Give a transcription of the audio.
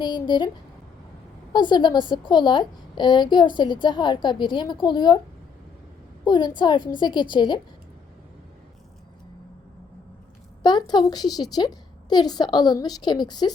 Deneyin derim. Hazırlaması kolay, görseli de harika bir yemek oluyor. Buyurun tarifimize geçelim. Ben tavuk şiş için derisi alınmış kemiksiz